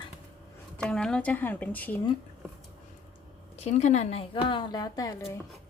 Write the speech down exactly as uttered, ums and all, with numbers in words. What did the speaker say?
จากนั้นเราจะหั่นเป็นชิ้น ชิ้นขนาดไหนก็แล้วแต่เลย